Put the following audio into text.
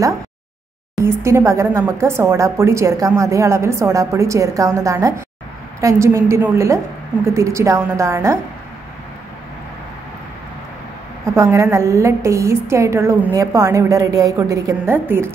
ഈസ്റ്റിന് പകരം നമുക്ക് സോഡാപ്പൊടി ചേർക്കാം. അതേ അളവിൽ സോഡാപ്പൊടി ചേർക്കാവുന്നതാണ്. ഒരു 5 മിനിറ്റിനുള്ളിൽ നമുക്ക് തിരിച്ചിടാവുന്നതാണ്. അപ്പോൾ അങ്ങനെ നല്ല ടേസ്റ്റി ആയിട്ടുള്ള ഉണ്ണിയപ്പമാണ് ഇവിടെ റെഡി ആയിക്കൊണ്ടിരിക്കുന്നത്.